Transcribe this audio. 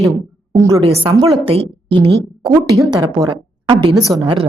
மேலும் உங்களுடைய சம்பளத்தை இனி கூட்டியும் தரப்போறேன் அப்படின்னு சொன்னார்.